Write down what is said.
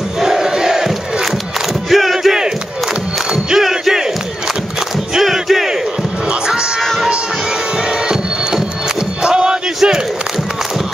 ゆるきゆるきゆるき川西。